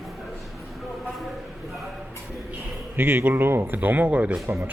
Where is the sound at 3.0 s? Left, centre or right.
Right.